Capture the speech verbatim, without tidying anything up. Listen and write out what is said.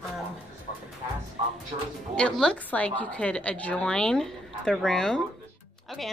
Um, it looks like you could adjoin the room. Okay.